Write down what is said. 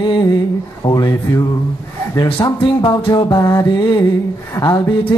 Only if you. There's something about your body. I'll be.